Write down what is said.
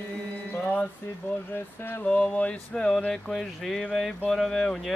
Spasi Bože selo ovo i sve one koji žive i borave u njemu.